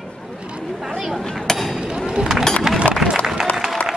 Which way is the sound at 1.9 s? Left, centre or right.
Centre.